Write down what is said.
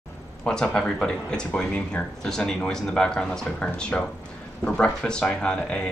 What's up, everybody? It's your boy Meem here. If there's any noise in the background, that's my parents' show. For breakfast, I had a